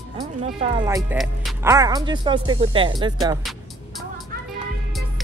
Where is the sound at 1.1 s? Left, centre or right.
Centre.